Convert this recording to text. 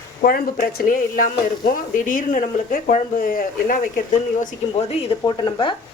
குழம்பு பிரச்சனையே இல்லாமல் இருக்கும். திடீர்னு நம்மளுக்கு குழம்பு என்ன வைக்கிறதுன்னு யோசிக்கும் போது இது போட்டு நம்ம